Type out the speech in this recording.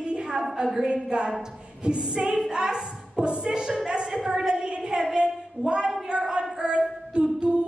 Have a great God. He saved us, positioned us eternally in heaven while we are on earth to do